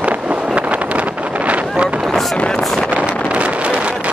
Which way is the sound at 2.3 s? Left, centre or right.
Left.